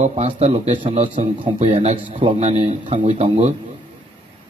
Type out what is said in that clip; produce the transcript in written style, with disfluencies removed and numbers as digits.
Panchta location o chwng Khumpui Annex khuloknani thangwi tongo.